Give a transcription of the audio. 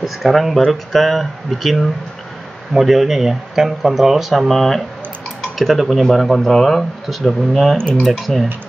Sekarang baru kita bikin modelnya ya. Kan controller sama kita udah punya barang controller, terus udah punya indeksnya.